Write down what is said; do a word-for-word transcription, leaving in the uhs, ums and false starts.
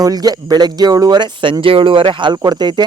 ಹುಲ್ಗೆ ಬೆಳಗ್ಗೆ ಏಳುವರೆ, ಸಂಜೆ ಏಳುವರೆ ಹಾಲು ಕೊಡ್ತೈತೆ.